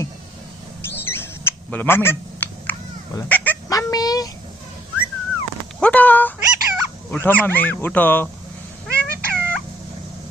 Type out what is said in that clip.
बोलो मम्मी, बोलो मम्मी, उठो उठो मम्मी उठो।